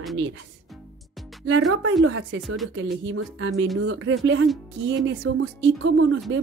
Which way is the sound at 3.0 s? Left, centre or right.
Right.